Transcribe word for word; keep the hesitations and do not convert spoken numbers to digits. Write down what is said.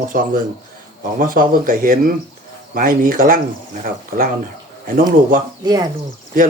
ซองเบิ่งออกมาซองเบิ่งก็เห็น ไม้หมีกำลังนะครับกำลังให้นมลูกบ่ เลี้ยลูก เลี้ย